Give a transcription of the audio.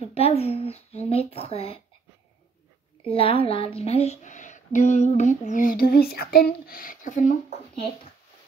Peux pas vous mettre là, l'image de... Bon, vous devez certainement connaître.